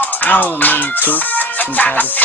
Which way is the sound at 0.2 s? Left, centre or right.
Left.